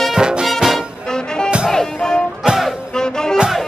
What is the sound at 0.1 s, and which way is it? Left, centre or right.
Music, centre.